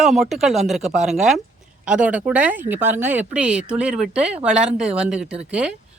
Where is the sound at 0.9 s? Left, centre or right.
Right.